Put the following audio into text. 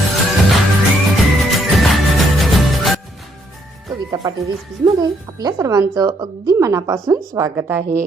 कविता पाटील रेसिपीजमध्ये आपल्या सर्वांचं अगदी मनापासून स्वागत आहे.